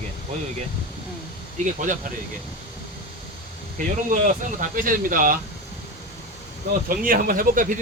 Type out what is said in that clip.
이게 보여 이게? 응. 이게 고자팔이에요 이게. 이런 거 쓴 거 다 빼셔야 됩니다. 또 정리 한번 해볼까요, 피디?